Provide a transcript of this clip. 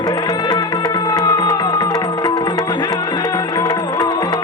(no speech)